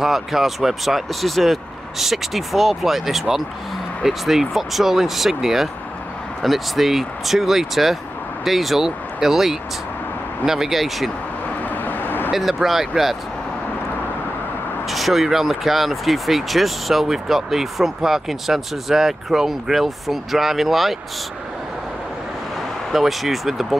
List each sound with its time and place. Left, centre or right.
0.0 s speech: centre
11.7 s vehicle: left
12.3 s speech: centre
14.9 s speech: centre
22.9 s speech: centre